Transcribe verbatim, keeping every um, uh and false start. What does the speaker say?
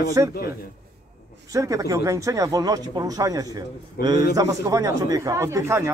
Wszelkie, wszelkie takie ograniczenia wolności poruszania się, yy, zamaskowania człowieka, oddychania.